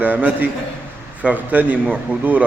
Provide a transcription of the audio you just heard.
Salameti fagtenimu hudura.